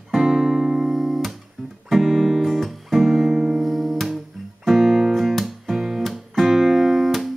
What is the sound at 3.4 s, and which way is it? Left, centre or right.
Music, centre.